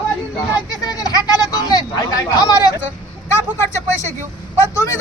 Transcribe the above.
तिसरे दिन हाकायला तुमने हमारे का फुकटचे पैसे घेऊ, पण तुम्ही.